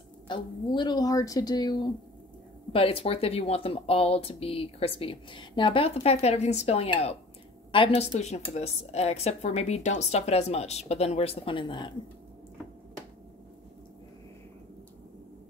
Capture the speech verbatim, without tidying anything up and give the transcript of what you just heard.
A little hard to do, but it's worth it if you want them all to be crispy. Now, about the fact that everything's spilling out, I have no solution for this, uh, except for maybe don't stuff it as much, but then where's the fun in that?